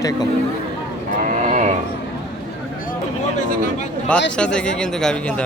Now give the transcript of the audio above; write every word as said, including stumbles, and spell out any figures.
কম। বাচ্চা দেখে কিন্তু গাভি কিনতে।